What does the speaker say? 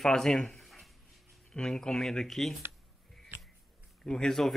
Fazendo uma encomenda aqui. Lu resolveu.